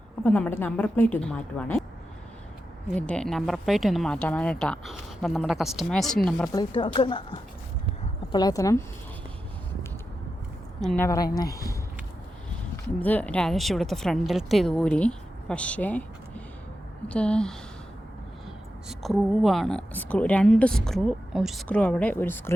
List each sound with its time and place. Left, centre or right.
0.3 s a woman's voice: centre
2.9 s a woman's voice: centre
6.5 s a woman's voice: centre
10.8 s a woman's voice: centre
18.9 s a woman's voice: centre